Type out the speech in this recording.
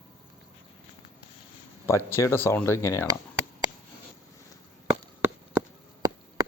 പച്ചയുടെ sound ഇങ്ങനെയാണ്.